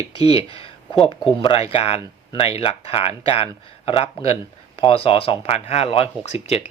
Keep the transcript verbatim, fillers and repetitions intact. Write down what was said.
ที่ควบคุมรายการในหลักฐานการรับเงินพศ สองพันห้าร้อยหกสิบเจ็ด